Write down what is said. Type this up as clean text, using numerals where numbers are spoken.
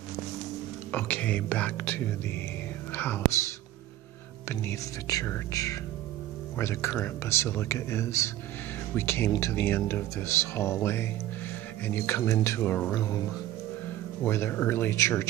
Okay, back to the house beneath the church where the current basilica is. We came to the end of this hallway, and you come into a room where the early church